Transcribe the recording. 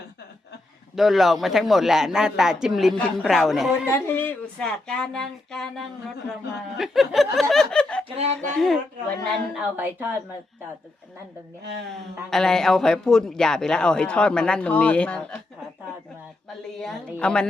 โดนหลอกมาทั้งหมดแหละ หน้าตาจิ้มลิ้มพิมพ์เราเนี่ย คนนะที่อุตส่าห์กล้านั่งรถเรามา กล้านั่งรถเรา วันนั้นเอาหอยทอดมาจอดนั่นตรงเนี้ย เออ ตั้ง อะไรเอาหอยพูดหยาบไปแล้วเอาหอยทอดมานั่นตรงนี้ หอยทอดมา มาเลี้ยง เอามา